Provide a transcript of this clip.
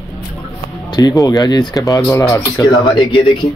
ठीक हो गया जी। इसके बाद वाला आर्टिकल। इसके अलावा एक ये देखिए।